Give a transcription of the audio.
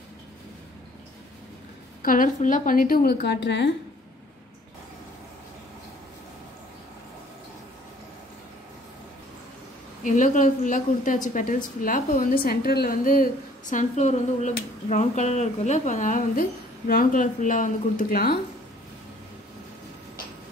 Colour ஃபுல்லாக பண்ணிவிட்டு உங்களுக்கு காட்டுறேன். எல்லோ கலர் ஃபுல்லாக கொடுத்தாச்சு, பெட்டல்ஸ் ஃபுல்லாக. இப்போ வந்து சென்டரில் வந்து சன்ஃப்ளவர் வந்து உள்ளே ப்ரௌன் கலரில் இருக்கும்ல, இப்போ அதனால் வந்து ப்ரௌன் கலர் ஃபுல்லாக வந்து கொடுத்துக்கலாம்.